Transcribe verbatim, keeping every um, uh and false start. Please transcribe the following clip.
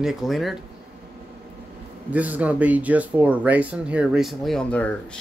Nick Leonard. This is gonna be just for racing here recently on their.